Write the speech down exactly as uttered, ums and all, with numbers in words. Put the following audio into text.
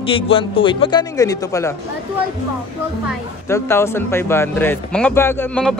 Gig one two eight. Magkano yung ganito pala? Uh, twelve po, twelve five. twelve thousand five hundred. Mga bago, mga